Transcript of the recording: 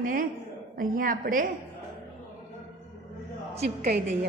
ને અહીંયા આપણે ચીપકાઈ દઈએ.